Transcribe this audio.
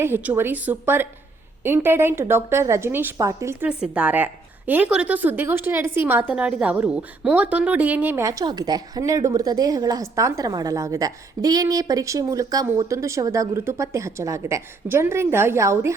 ಹೆಚ್ಚುವರಿ super intendent doctor Rajneesh Patil ತಿಳಿಸಿದ್ದಾರೆ. ಈ ಕುರಿತು ಸುದ್ದಿಗೋಷ್ಠಿ ನಡೆಸಿ ಮಾತನಾಡಿದ ಅವರು, 31 ಡಿಎನ್ಎ ಮ್ಯಾಚ್ ಆಗಿದೆ. 12 ಮೃತದೇಹಗಳ ಹಸ್ತಾಂತರ ಮಾಡಲಾಗಿದೆ. ಡಿಎನ್ಎ ಪರೀಕ್ಷೆ ಮೂಲಕ 31 ಶವದ ಗುರುತು ಪತ್ತೆ ಹಚ್ಚಲಾಗಿದೆ. ಜನರಿಂದ ಯಾವುದೇ